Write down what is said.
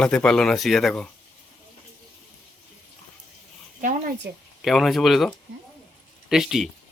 পালাতে পারলো না সিজা, দেখো। কেমন হয়েছে? কেমন হয়েছে বলে তো? টেস্টি।